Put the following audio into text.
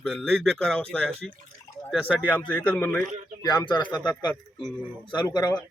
लईच बेकार अवस्था आहे अशी. त्यासाठी आमचं एकच म्हणणं आहे की आमचा रस्ता तात्काळ चालू करावा.